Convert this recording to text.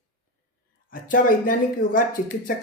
आजच्या वैज्ञानिक युगात चिकित्सक.